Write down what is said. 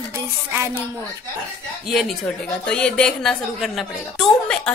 This anymore. ये नहीं छोड़ेगा तो ये देखना शुरू करना पड़ेगा। तुम।